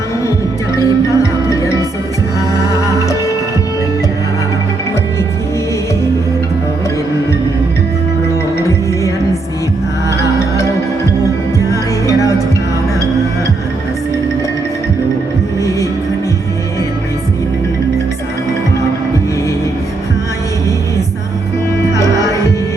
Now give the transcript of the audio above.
งใจภาคเพียรสุดชา ปัญญาไม่คิดทวิน โรงเรียนสีขาวภูมิใจเราชาวนาฏศิลป์ลูกพี่คเนศไม่สิ้นสร้างความดีให้ สังคมไทย